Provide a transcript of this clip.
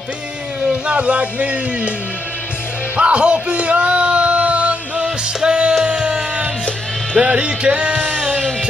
He's not like me. I hope he understands that he can.